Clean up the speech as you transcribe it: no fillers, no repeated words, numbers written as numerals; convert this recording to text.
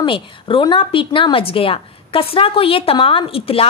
में रोना पीटना मच गया। कसरा को ये तमाम इतला।